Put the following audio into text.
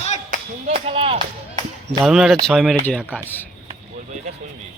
দারুণ একটা ছয় মেরেছে আকাশ।